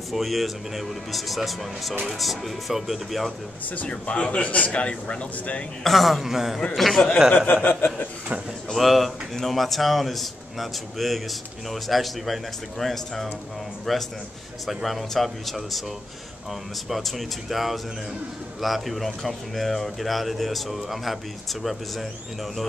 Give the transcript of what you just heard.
4 years and been able to be successful in it. So it felt good to be out there. It says in your bio there's a Scottie Reynolds Day. Oh, man. Well, you know, my town is not too big. It's, you know, it's actually right next to Grant's town, Reston. It's like right on top of each other. So it's about 22,000, and a lot of people don't come from there or get out of there. So I'm happy to represent, you know,